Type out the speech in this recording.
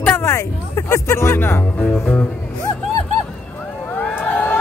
Давай. Осторожно.